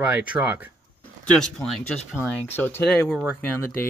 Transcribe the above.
Truck. Just playing, just playing. So today we're working on the